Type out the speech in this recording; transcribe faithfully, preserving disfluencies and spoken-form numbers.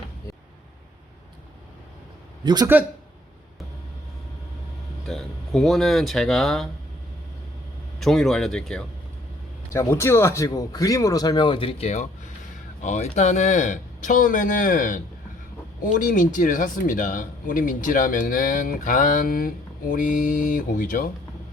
육수 끝! 일단 그거는 제가 종이로 알려드릴게요. 제가 못 찍어가지고 그림으로 설명을 드릴게요. 어, 일단은 처음에는 오리 민찌를 샀습니다. 오리 민찌라면은 간 오리 고기죠.